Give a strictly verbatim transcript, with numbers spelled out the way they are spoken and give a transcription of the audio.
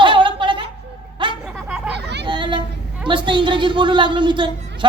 काय ओळख पळख आहे? हा? याला, मस्त इंग्रजीत बोलू लागलो मी तर.